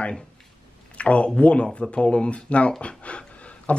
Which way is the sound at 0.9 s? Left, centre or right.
Left.